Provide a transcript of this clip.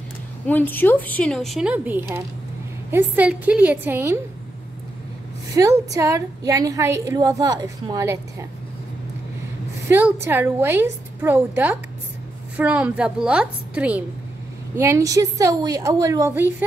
ونشوف شنو شنو بيها. هسه الكليتين فلتر، يعني هاي الوظائف مالتها، filter waste products from the blood stream. يعني شو تسوي؟ أول وظيفة.